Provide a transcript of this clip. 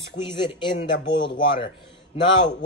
Squeeze it in the boiled water. Now,